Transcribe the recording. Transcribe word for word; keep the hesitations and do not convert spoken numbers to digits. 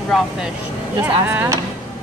Raw fish. Just Yeah. asking.